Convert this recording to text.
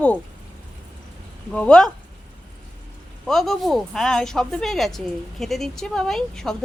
গবো, ও গবু, হ্যাঁ ওই শব্দ পেয়ে গেছে, খেতে দিচ্ছে বাবাই, শব্দ।